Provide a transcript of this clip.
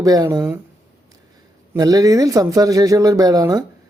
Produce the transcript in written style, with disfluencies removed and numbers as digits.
രൂപയാണ്. നല്ല രീതിയിൽ സംസാരശേഷിയുള്ളൊരു ബേഡാണ്.